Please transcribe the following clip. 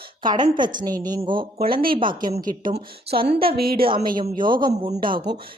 கடன் பிரச்சனை நீங்கும், குழந்தை பாக்கியம் கிட்டும், சொந்த வீடு அமையும் யோகம் உண்டாகும்.